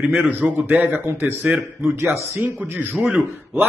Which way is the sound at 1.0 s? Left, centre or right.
Right.